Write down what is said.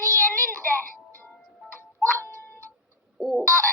Saniyenin de. O.